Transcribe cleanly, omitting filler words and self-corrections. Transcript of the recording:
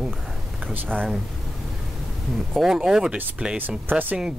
Because I'm all over this place and pressing